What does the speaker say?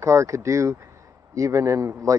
Car could do even in